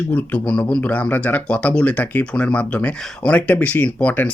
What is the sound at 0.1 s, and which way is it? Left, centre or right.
Speech, left.